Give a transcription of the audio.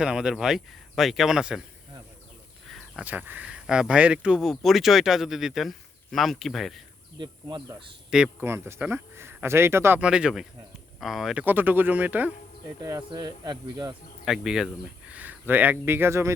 আমাদের ভাই। ভাই কেমন আছেন? হ্যাঁ ভাই, ভালো। আচ্ছা, ভাইয়ের একটু পরিচয়টা যদি দিতেন, নাম কি ভাইয়ের? দেবকুমার দাস। দেব কুমার দাস, তাই না? আচ্ছা, এটা তো আপনারই জমি? হ্যাঁ। এটা কতটুকু জমি এটা? এটা আছে 1 বিঘা আছে। 1 বিঘা জমি। তো 1 বিঘা জমি।